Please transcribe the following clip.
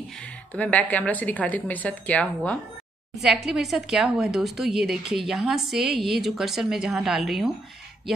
तो मैं back camera से दिखाती हूँ कि मेरे साथ क्या हुआ। एग्जैक्टली मेरे साथ क्या हुआ है दोस्तों, ये देखिए, यहाँ से ये जो कर्सर मैं जहाँ डाल रही हूँ,